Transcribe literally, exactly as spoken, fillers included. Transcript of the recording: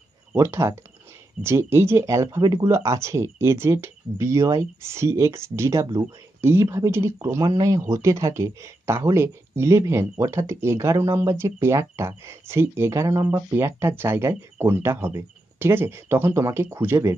অর্থাৎ যে এই যে অ্যালফাবেটগুলো আছে A Z B Y C X D W, এইভাবে যদি ক্রমান্বয়ে হতে থাকে তাহলে ইলেভেন অর্থাৎ এগারো নাম্বার যে পেয়ারটা, সেই এগারো নাম্বার পেয়ারটার জায়গায় কোনটা হবে, ঠিক আছে, তখন তোমাকে খুঁজে বের।